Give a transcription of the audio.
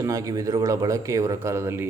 ಚೆನ್ನಾಗಿ ಬಿದಿರುಗಳ ಬಳಕೆ ಇವರ ಕಾಲದಲ್ಲಿ.